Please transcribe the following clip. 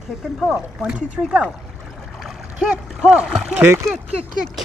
Kick and pull. 1, 2, 3, go. Kick, pull, kick, kick, kick, kick.